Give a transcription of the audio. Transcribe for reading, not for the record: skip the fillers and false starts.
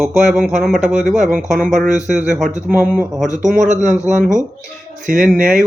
ক এবং খ নম্বরটা বলে দিব। এবং খ নম্বর রয়েছে যে হযরত ওমর রাদিয়াল্লাহু আনহু ছিলেন ন্যায়।